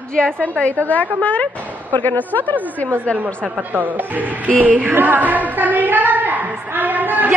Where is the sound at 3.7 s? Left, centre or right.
Right.